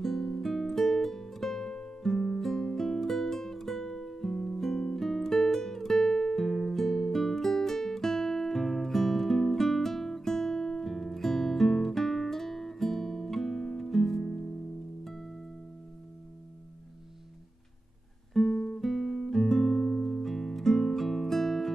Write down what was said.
(no speech)